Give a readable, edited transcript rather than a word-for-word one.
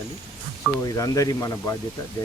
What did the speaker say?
So ఇది అందరి మన బాధ్యత.